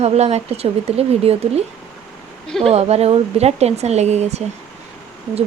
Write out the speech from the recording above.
ভাবলাম একটা ছবি তুলি, ভিডিও তুলি। ও আবার ওর বিরাট টেনশন লেগে গেছে। যে।